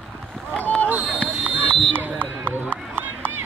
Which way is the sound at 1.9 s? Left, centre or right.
Right.